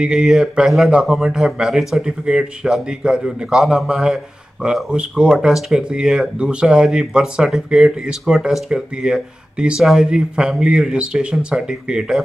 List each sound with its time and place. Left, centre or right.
0.0 s speech: centre
4.8 s speech: centre